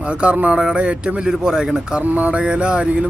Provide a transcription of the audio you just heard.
അത് കർണാടകയുടെ ഏറ്റവും വലിയൊരു പോരായ്മയാണ്. കർണാടകയിലെ ആരെങ്കിലും